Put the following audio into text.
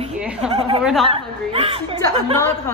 Yeah, we're not hungry. 진짜 I'm not.